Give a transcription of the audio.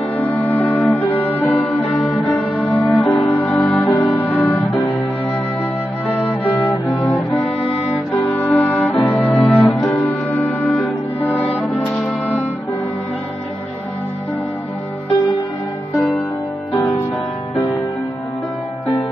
No difference. No.